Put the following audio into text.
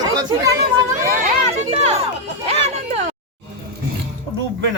ডুববে না।